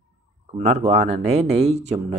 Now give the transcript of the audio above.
កំណត់កូអរដោនេនៃចំណុ